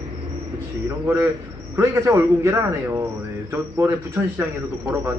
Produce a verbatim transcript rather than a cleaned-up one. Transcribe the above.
그치, 이런 거를 그러니까 제가 얼굴 공개를 안 해요. 네, 저번에 부천시장에서도 걸어간.